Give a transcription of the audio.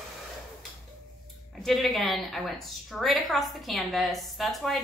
I did it again. I went straight across the canvas. That's why I